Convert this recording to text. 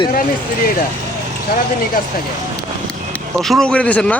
মিস্ত্রি এটা সারাদিনই কাজ থাকে। ও, শুরু করে দিয়েছেন না?